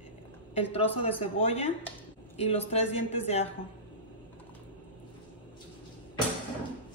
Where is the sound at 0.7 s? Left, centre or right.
Left.